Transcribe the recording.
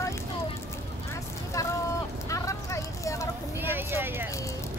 Itu asli karo areng kayak gitu ya, karo geni. Iya.